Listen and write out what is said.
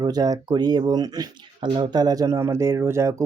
রোজা করি এবং আল্লাহ তাআলা যেন আমাদের রোজা।